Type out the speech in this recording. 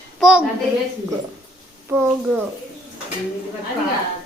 పోగు పోగు.